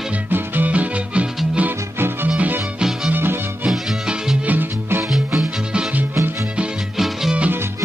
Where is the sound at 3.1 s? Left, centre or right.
Right.